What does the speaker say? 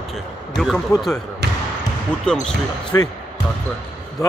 Đukan putuje. Putujemo svi. Svi? Tako je.